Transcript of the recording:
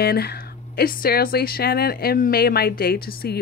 And it's seriously, Shannon, it made my day to see you.